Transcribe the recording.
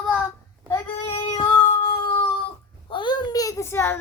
Yok. Oyun bilgisayarı.